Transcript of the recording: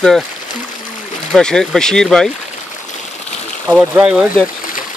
The Bashir Bhai, our driver, that.